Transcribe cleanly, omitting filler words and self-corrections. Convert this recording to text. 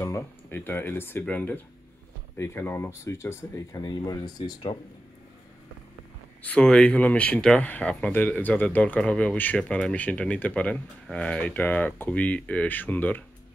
জন্য। এটা এলএসসি ব্র্যান্ডের। এইখানে on off switch আছে, এইখানে emergency stop. So এই হলো মেশিনটা। আপনাদের যাদের দরকার হবে অবশ্যই আপনারা মেশিনটা নিতে পারেন। এটা খুবই সুন্দর।